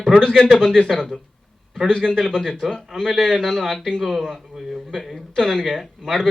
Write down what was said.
ಪ್ರೊಡ್ಯೂಸ್ಗೆ ಅಂತ ಬಂದಿತ್ತು ಸರ್, ಅದು ಪ್ರೊಡ್ಯೂಸ್ಗೆ ಅಂತಲೇ ಬಂದಿತ್ತು. ಆಮೇಲೆ ನಾನು ಆ್ಯಕ್ಟಿಂಗು ಇತ್ತು ನನಗೆ ಮಾಡಬೇಕು.